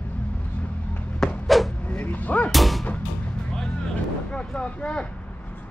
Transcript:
어이!